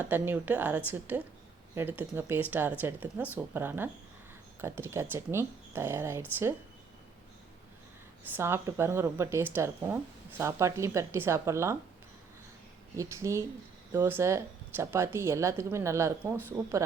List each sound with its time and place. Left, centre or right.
0.0 s speech: centre
8.4 s speech: centre
13.0 s speech: centre